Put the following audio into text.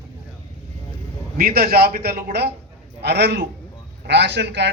మిగతా జాబితాలు కూడా అర్హులు రేషన్ కార్డ్.